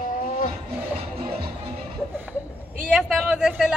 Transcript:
Y ya estamos de este lado.